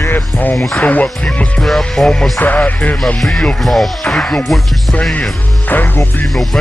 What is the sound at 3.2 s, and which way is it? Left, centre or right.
Music, centre.